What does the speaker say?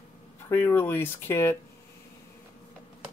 Pre-release kit.